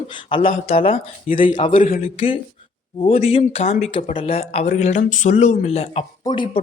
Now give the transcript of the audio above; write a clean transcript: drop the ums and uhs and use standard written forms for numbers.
அல்லாஹ் தாலா இதை அவர்களுக்கு ஓதியும் காண்பிக்கப்படலை, அவர்களிடம் சொல்லவும் இல்லை. அப்படிப்பட்ட.